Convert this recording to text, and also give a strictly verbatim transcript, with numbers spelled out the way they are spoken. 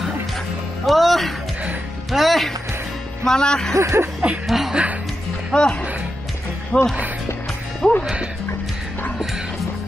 Oh, eh, mana? Oh, oh, oh.